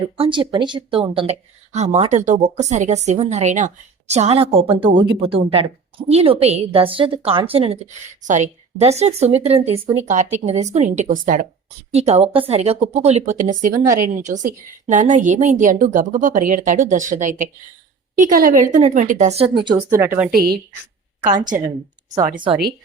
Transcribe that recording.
అని చెప్పని చెప్తూ ఉంటుంది. ఆ మాటలతో ఒక్కసారిగా శివనారాయణ చాలా కోపంతో ఊగిపోతూ ఉంటాడు. ఈలోపే దశరథ్ దశరథ్ సుమిత్రను తీసుకుని కార్తీక్ని తీసుకుని ఇంటికి వస్తాడు. ఇక ఒక్కసారిగా కుప్పకూలిపోతున్న శివనారాయణని చూసి నాన్న ఏమైంది అంటూ గబగబా పరిగెడతాడు దశరథ్ అయితే. ఇక అలా వెళ్తున్నటువంటి దశరథ్ని చూస్తున్నటువంటి కాంచన సారీ.